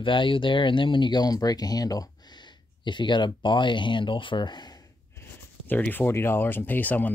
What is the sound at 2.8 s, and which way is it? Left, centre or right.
Speech, left.